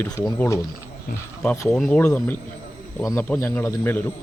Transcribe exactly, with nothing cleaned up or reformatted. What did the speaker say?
ഒരു phone call വന്നു. അപ്പോൾ ആ ഫോൺ കോൾ തമ്മിൽ വന്നപ്പോൾ ഞങ്ങൾ അതിന്മേലൊരു.